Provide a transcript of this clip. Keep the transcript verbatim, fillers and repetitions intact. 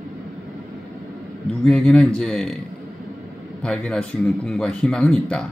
누구에게나 이제 발견할 수 있는 꿈과 희망은 있다.